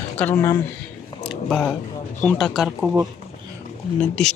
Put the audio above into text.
কারো নাম বা কোনটা কার কবর কোন নির্দিষ্ট।